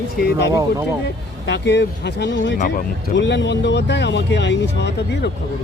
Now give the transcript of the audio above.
সে দাবি করছে যে তাকে ফাঁসানো হয়েছে, কল্যাণ বন্দ্যোপাধ্যায় আমাকে আইনি সহায়তা দিয়ে রক্ষা করেছে।